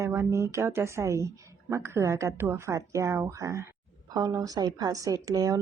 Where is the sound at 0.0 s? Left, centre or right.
Right.